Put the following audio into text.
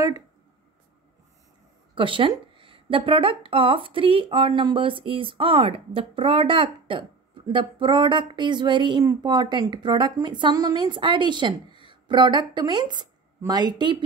Question. The product of three odd numbers is odd. The product is very important. Product means, sum means addition. Product means multiplication.